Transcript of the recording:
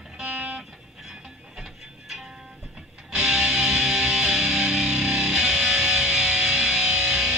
(no speech)